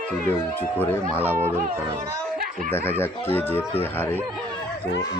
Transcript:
তুলে উঁচু করে মালা বদল করাবো। তো দেখা যাক কে জেতে হারে। তো।